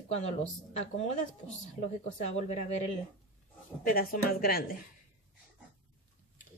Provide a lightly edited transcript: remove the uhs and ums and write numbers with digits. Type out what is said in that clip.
Cuando los acomodas, pues lógico se va a volver a ver el pedazo más grande.